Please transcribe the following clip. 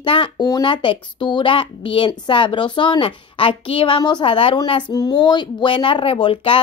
Una textura bien sabrosona. Aquí vamos a dar unas muy buenas revolcadas.